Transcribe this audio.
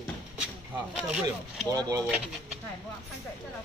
哈，这会哦，无啦无啦无。